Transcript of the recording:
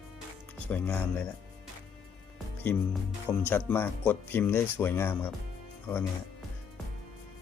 สวยงามเลยแหละ พิมพ์คมชัดมากกดพิมพ์ได้สวยงามครับแล้วก็เนี่ย